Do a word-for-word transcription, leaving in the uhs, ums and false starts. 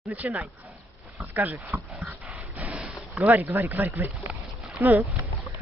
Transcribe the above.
Начинай. Скажи. Говори, говори, говори, говори. Ну.